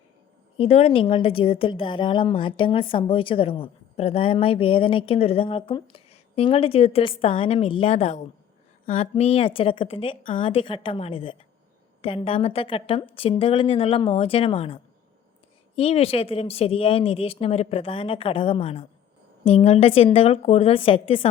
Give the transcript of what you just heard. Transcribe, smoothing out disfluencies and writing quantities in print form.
ഇതോടെ നിങ്ങളുടെ ജീവിതത്തിൽ ധാരാളം മാറ്റങ്ങൾ സംഭവിച്ചു തുടങ്ങും. പ്രധാനമായി വേദനയ്ക്കും ദുരിതങ്ങൾക്കും നിങ്ങളുടെ ജീവിതത്തിൽ സ്ഥാനമില്ലാതാകും. ആത്മീയ അച്ചടക്കത്തിന്റെ ആദ്യ ഘട്ടമാണിത്. രണ്ടാമത്തെ ഘട്ടം ചിന്തകളിൽ നിന്നുള്ള മോചനമാണ്. ഈ വിഷയത്തിലും ശരിയായ നിരീക്ഷണം ഒരു പ്രധാന ഘടകമാണ്. നിങ്ങളുടെ ചിന്തകൾ കൂടുതൽ ശക്തി.